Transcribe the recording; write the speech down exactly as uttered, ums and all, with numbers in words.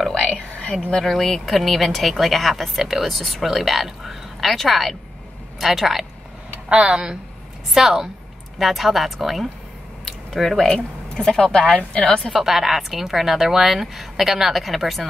It away. I literally couldn't even take like a half a sip. It was just really bad. I tried. I tried. Um, so that's how that's going. Threw it away because I felt bad, and I also felt bad asking for another one. Like, I'm not the kind of person